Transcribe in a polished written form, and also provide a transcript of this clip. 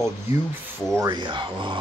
Euphoria. Oh,